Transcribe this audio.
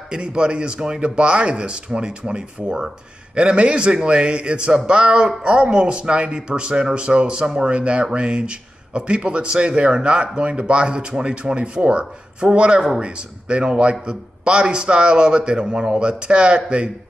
Anybody is going to buy this 2024. And amazingly, it's about almost 90% or so, somewhere in that range, of people that say they are not going to buy the 2024 for whatever reason. They don't like the body style of it. They don't want all the tech. They